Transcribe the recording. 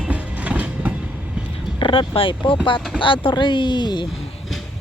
รถไฟโปปาตาตรี